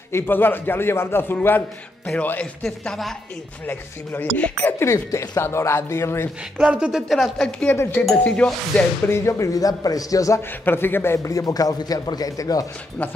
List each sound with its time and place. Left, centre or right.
0.1 s a man's voice: left
2.6 s speech: centre
3.6 s speech: left
4.8 s a man's voice: left
6.6 s speech: centre
7.3 s speech: centre
7.7 s a man's voice: left
8.2 s speech: centre
9.0 s speech: left
10.6 s a man's voice: left
11.2 s speech: left